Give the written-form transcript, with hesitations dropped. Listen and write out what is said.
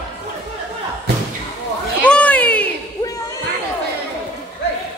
¡Uy!